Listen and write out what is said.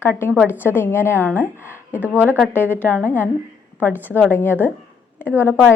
Cutting പഠിച്ചത് ഇങ്ങനെയാണ്. ഇതുപോലെ കട്ട് ചെയ്തിട്ടാണ് ഞാൻ പഠിച്ചു തുടങ്ങിയത്. ഇതുപോലെ.